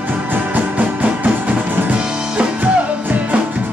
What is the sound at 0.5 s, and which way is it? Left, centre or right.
Music, right.